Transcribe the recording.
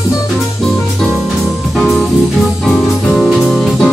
(no speech)